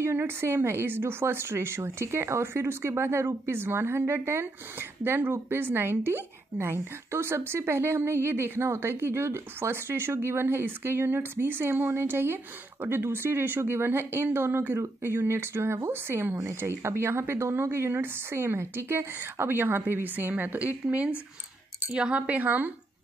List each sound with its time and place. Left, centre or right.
0.0 s speech: right
21.8 s speech: centre